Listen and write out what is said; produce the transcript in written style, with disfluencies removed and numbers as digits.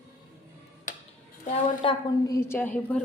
त्यावर टाकून घ्यायचे आहे.